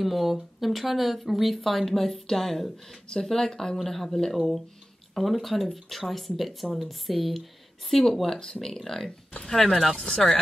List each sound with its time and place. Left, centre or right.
0.0 s speech: centre
7.9 s speech: centre
9.8 s speech: left